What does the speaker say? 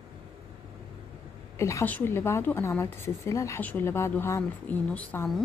الحشو اللي بعده أنا عملت سلسلة، الحشو اللي بعده هعمل فوقيه نص عمود.